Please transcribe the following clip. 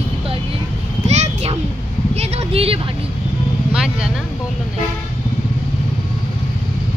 ये तो धीरे भागी। मान जाना, बोलो नहीं।